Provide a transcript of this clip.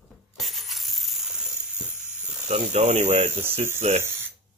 It doesn't go anywhere, it just sits there.